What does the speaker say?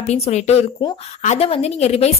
அப்படின்னு சொல்லிட்டு இருக்கும். அதை வந்து நீங்கள் ரிவைஸ்